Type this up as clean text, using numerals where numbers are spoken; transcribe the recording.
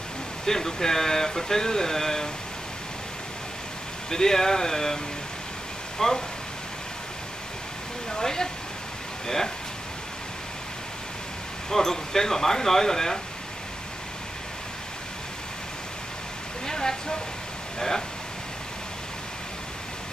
Se om du kan fortælle, hvad det er. Prøv. En nøgle. Ja. Tror du kan fortælle, hvor mange nøgler der er? Det mener, der er to. Ja.